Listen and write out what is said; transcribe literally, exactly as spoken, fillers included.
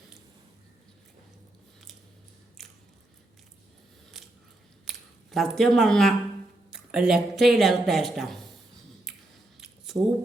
സത്യം പറഞ്ഞാൽ ഒരു രക്ഷയില്ലാത്ത ടേസ്റ്റാണ്. സൂപ്പർ.